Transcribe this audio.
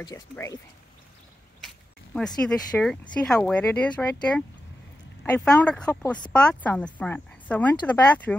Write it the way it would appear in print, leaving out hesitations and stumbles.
Just brave. Want to see this shirt? See how wet it is right there? I found a couple of spots on the front. So I went to the bathroom.